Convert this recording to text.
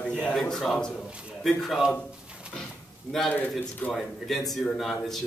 Yeah, big crowd, big crowd. No matter if it's going against you or not, it's just.